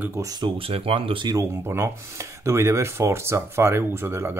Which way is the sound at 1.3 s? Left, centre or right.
Right.